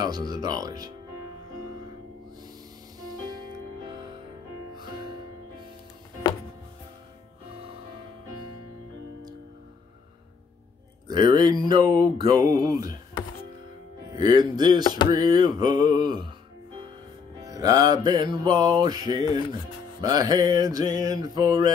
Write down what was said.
Thousands of dollars. There ain't no gold in this river that I've been washing my hands in forever.